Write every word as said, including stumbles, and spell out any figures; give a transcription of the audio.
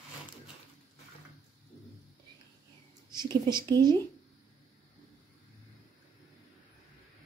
شتي كيفاش كيجي.